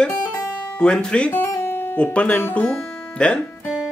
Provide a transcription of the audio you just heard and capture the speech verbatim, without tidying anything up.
Two and three, open and two, then.